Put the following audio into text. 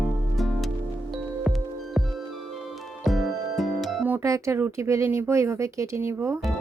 মোটা একটা রুটি বেলে নিব, এইভাবে কেটে নিব।